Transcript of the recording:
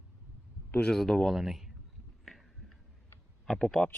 Дуже задоволений. А попапчик.